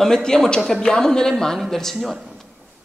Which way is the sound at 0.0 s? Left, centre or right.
Centre.